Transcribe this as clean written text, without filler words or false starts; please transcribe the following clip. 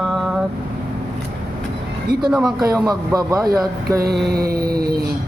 Dito naman kayo magbabayad kay.